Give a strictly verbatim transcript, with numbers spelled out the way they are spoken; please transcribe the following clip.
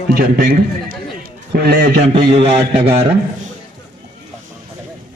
Jumping, ಒಳ್ಳೆಯ jumping ಯುವ ಆಟಗಾರ.